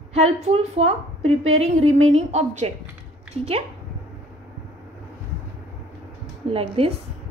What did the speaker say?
Helpful for preparing remaining object. ठीक है, like this.